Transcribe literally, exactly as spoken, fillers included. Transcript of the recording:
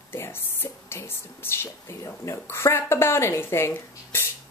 They have sick taste in shit. They don't know crap about anything. Psh.